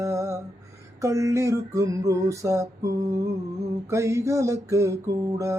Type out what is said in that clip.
கள்ளிருக்கும் ரோசாப்பூ கைகலக்க கூடாதா?